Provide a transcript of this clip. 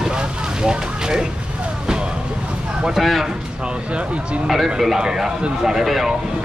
3、5，欸，我知啊。草虾一斤。啊，你就六个啊，六个买哦。